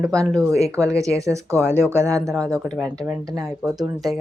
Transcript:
పనులు ఈక్వల్గా చేసేసుకోవాలి. ఒకదాని తర్వాత ఒకటి వెంట వెంటనే అయిపోతూ ఉంటే.